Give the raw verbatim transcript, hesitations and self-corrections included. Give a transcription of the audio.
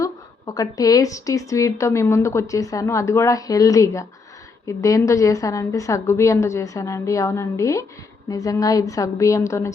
ఒక టేస్టీ స్వీట్తో మీ ముందుకు వచ్చేసాను, అది కూడా హెల్దీగా. ఇది దేంతో చేశానంటే సగ్గుబియ్యంతో చేశానండి. అవునండి, నిజంగా ఇది సగ్గుబియ్యంతోనే.